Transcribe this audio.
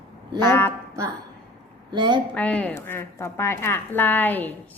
เล็บ ตับ ปะเล็บ เออ อ่ะ ต่อไปอะไร